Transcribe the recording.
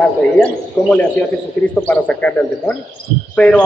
Veían cómo le hacía Jesucristo para sacarle al demonio. Pero